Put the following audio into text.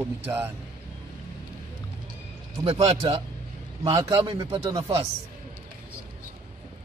Mitaani. Tumepata, mahakama imepata nafasi.